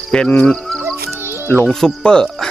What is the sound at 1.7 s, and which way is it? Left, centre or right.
Speech, centre.